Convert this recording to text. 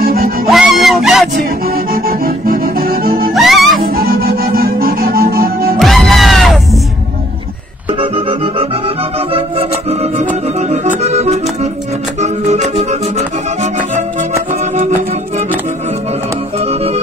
Wañukachi.